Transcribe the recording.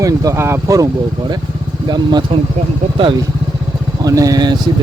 હોય ને તો આ ફોરું બહુ પડે. ગામમાં થોડુંક કામ પતાવી અને સીધે.